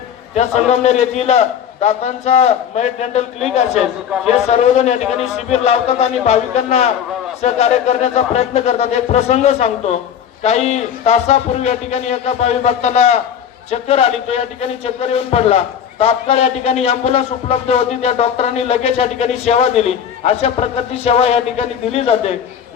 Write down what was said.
त्या संगमनेर येथील दातांचा मयत डेंटल क्लिनिक असेल, हे सर्वजण या ठिकाणी शिबिर लावतात आणि भाविकांना सहकार्य करण्याचा प्रयत्न करतात. एक प्रसंग सांगतो. काही तासापूर्वी या ठिकाणी एका भावी भक्ताला चक्कर आली, तो या ठिकाणी चक्कर येऊन पडला. तात्काळ या ठिकाणी अँब्युलन्स उपलब्ध होती, त्या डॉक्टरांनी लगेच या ठिकाणी सेवा दिली. अशा प्रकारची सेवा या ठिकाणी दिली जाते.